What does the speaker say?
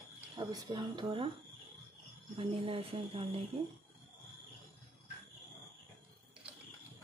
अब इस पर हम थोड़ा वनीला एसेंस डाल देंगे।